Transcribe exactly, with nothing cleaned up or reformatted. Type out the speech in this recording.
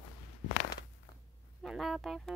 Nggak tahu apa.